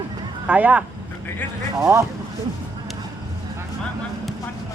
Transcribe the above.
ใครอ่ะ อ๋อ